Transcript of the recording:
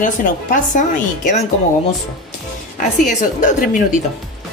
No se nos pasa y quedan como gomosos. Así que eso, 2 o 3 minutitos.